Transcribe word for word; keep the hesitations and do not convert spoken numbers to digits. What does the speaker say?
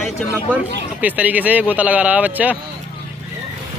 चमक पर। किस तरीके से गोता लगा रहा है बच्चा।